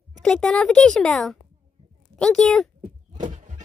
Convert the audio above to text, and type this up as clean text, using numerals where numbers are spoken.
Click the notification bell. Thank you.